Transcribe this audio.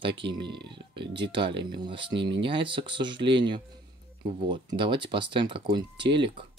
Такими деталями у нас не меняется, к сожалению. Вот, давайте поставим какой-нибудь телек.